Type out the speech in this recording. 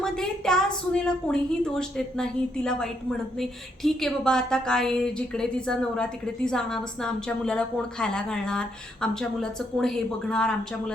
मध्ये त्या सुनेला कोणीही दोष देत नाही, तिला वाईट म्हणत नाही. ठीक आहे बाबा, आता काय आहे, जिकडे तिचा नवरा तिकडे ती जाणारच ना, आमच्या मुलाला कोण खायला घालणार, आमच्या मुलाचं कोण हे बघणार, आमच्या मुलाचं.